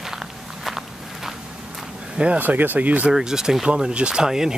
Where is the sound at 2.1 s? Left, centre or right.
Centre.